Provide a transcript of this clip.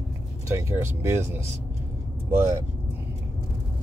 Taking care of some business. But